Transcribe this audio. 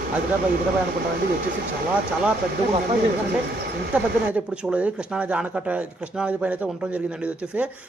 హైదరాబాద్ హైదరాబాద్ అనుకుంటారండి. ఇది వచ్చేసి చాలా చాలా పెద్దగా ఉందండి. ఎందుకంటే ఇంత పెద్దది అయితే ఇప్పుడు చూడలేదు. కృష్ణానది ఆనకట్ట, కృష్ణానది పైన అయితే ఉండటం జరిగిందండి. ఇది వచ్చేసి.